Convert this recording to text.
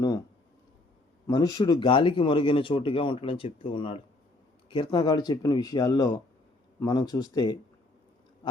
మనుష్యుడు గాలికి మరుగైన చోటుగా ఉంటాడని చెప్తూ ఉన్నాడు. కీర్తనకారుడు చెప్పిన విషయాల్లో మనం చూస్తే.